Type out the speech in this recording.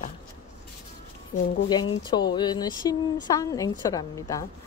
영국 앵초는 심산 앵초랍니다.